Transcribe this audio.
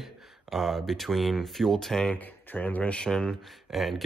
Between fuel tank, transmission, and